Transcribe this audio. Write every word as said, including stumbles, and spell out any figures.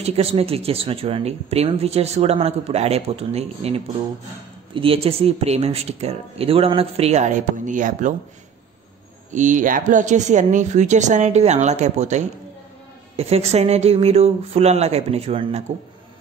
Stickers మీద click చేస్తున్నా చూడండి, ప్రీమియం ఫీచర్స్ కూడా మనకు ఇప్పుడు యాడ్ అయిపోతుంది. నేను ఇప్పుడు ఇది వచ్చేసి ప్రీమియం స్టిక్కర్, ఇది కూడా మనకు ఫ్రీగా యాడ్ అయిపోయింది ఈ యాప్లో. ఈ యాప్లో వచ్చేసి అన్ని ఫీచర్స్ అనేటివి అన్లాక్ అయిపోతాయి. ఎఫెక్ట్స్ అనేటివి మీరు ఫుల్ అన్లాక్ అయిపోయినాయి చూడండి నాకు.